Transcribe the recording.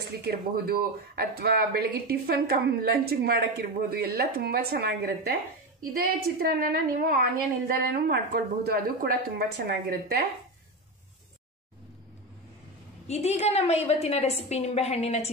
ಬಳಸ್ಲಿಕ್ಕಿರಬಹುದು ಅಥವಾ ಬೆಳಗ್ಗೆ tiffin come ಲಂಚಿಗೆ ಮಾಡೋಕ್ಕಿರ್ಬಹುದು, ಎಲ್ಲ ತುಂಬ ಚೆನ್ನಾಗಿರುತ್ತೆ. ಇದೇ ಚಿತ್ರಾನ್ನನ ನೀವು ಆನಿಯನ್ ಇಲ್ದಲೇನು ಮಾಡ್ಕೊಳ್ಬಹುದು, ಅದು ಕೂಡ ತುಂಬ ಚೆನ್ನಾಗಿರುತ್ತೆ. ಇದೀಗ ನಮ್ಮ ಇವತ್ತಿನ ರೆಸಿಪಿ ನಿಂಬೆಹಣ್ಣಿನ.